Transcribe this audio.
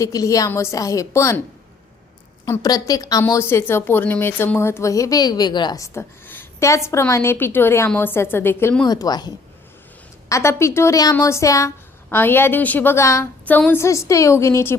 देखील ही अमावस्या आहे. पण प्रत्येक अमावस्येचं, पौर्णिमेचं महत्त्व हे वेगवेगळं असतं. त्याचप्रमाणे पिठोरी अमावस्याचं देखील महत्त्व आहे. आता पिठोरी अमावस्या या दिवशी बघा 64 योगिनीची.